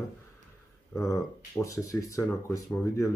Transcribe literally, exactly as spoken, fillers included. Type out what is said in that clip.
Osim svih scena koje smo vidjeli.